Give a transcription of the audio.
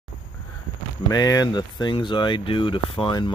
Man, the things I do to find